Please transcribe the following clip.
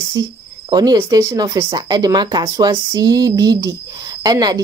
Ɔne yɛ station officer de ma Kasoa CBD ɛna.